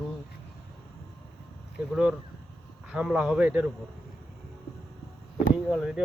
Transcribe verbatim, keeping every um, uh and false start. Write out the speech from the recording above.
এগুলোর হামলা হবে এটার উপর। উনি অলরেডি।